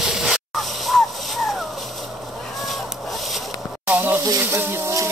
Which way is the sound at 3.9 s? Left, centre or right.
Right.